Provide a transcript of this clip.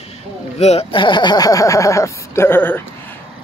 The after.